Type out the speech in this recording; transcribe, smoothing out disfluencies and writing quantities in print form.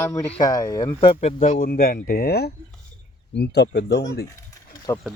మామిడికాయ ఎంత పెద్ద ఉంది అంటే ఇంత పెద్ద ఉంది, ఇంత పెద్ద.